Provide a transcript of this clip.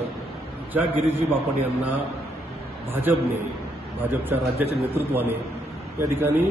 ज्या गिरीशजी बापट यांना भाजपच्या राज्याच्या नेतृत्वाने या ठिकाणी.